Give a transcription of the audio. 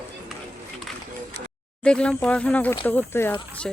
দেখলাম পড়াশোনা করতে করতে যাচ্ছে।